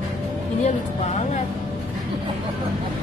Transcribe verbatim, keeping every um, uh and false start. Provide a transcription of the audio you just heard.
Ini lucu banget.